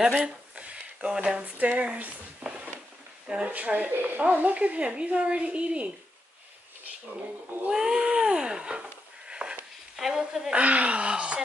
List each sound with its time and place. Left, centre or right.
0.2 s a sound: right
1.4 s speech: right
7.7 s speech: centre
9.3 s a sound: centre
9.9 s speech: centre
10.5 s speech: right